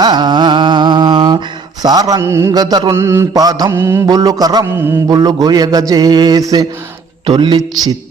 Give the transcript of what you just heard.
సారంగధరున్ పాదంబులు కరంబులు గొయగజేసే తొలి.